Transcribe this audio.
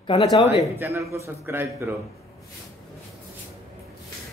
कहना चाहोगे? चैनल को सब्सक्राइब करो।